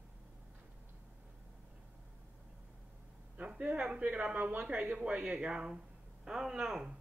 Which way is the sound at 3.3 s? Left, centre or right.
Right.